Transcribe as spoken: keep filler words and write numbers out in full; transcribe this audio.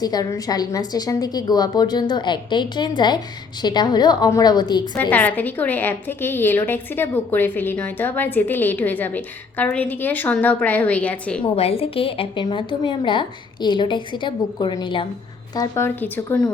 কারণ শালিমার স্টেশন থেকে গোয়া পর্যন্ত একটাই ট্রেন যায়, সেটা হলো অমরাবতী এক্সপ্রেস। তাড়াতাড়ি করে অ্যাপ থেকে ইয়েলো ট্যাক্সিটা বুক করে ফেলি, নয়তো আবার যেতে লেট হয়ে যাবে, কারণ এদিকে সন্ধ্যাও প্রায় হয়ে গেছে। মোবাইল থেকে অ্যাপের মাধ্যমে আমরা ইয়েলো ট্যাক্সিটা বুক করে নিলাম। তারপর কিছুক্ষণ।